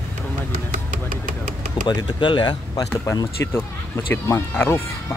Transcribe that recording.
Rumah dinas Bupati Tegal. Bupati Tegal ya, pas depan masjid tuh, Masjid Ma'ruf.